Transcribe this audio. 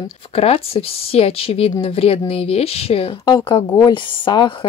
Вкратце, все очевидно вредные вещи – алкоголь, сахар,